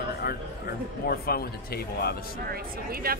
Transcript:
are more fun with the table, obviously. All right, so we definitely.